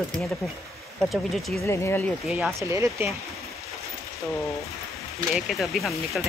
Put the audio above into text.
होती हैं, तो फिर बच्चों की जो चीज़ लेने वाली होती है यहाँ से ले लेते हैं। तो लेके तो अभी हम निकल रहे।